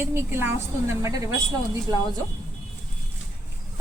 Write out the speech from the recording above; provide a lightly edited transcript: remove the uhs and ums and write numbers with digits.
ఇది మీకు ఇలా వస్తుంది అనమాట. రివర్స్లో ఉంది బ్లౌజ్.